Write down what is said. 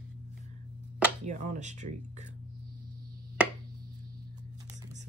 You're on a streak.